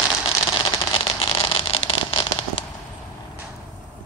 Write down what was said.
(no speech)